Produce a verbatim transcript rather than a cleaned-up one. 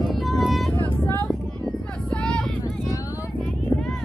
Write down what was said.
Go, Soph. Go, Soph.